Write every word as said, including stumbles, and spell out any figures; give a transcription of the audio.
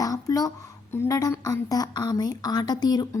టాప్లో ఉండడం అంతా ఆమె ఆటతీరు.